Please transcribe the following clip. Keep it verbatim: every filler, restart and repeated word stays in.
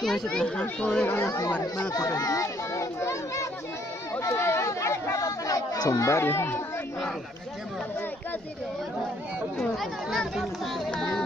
Ajá, todos van a jugar, van a correr. Son varios.